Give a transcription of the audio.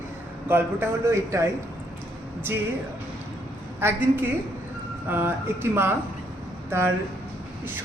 গল্পটা হলো এটাই যে একদিনকে একটি মা তার